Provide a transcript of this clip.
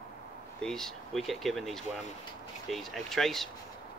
These, we get given these egg trays.